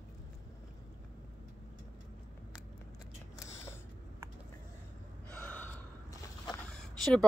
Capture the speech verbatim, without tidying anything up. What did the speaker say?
Should have brought.